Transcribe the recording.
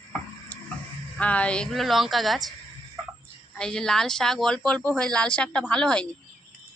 আর এগুলো লঙ্কা গাছ। আর এই যে লাল শাক অল্প অল্প হয়ে, লাল শাকটা ভালো হয়নি।